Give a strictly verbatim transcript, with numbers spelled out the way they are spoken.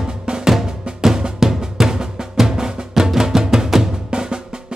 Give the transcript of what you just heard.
(no speech)